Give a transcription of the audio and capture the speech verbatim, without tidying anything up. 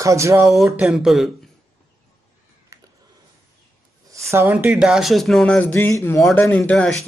Khajuraho Temple. seventy dash is known as the modern international.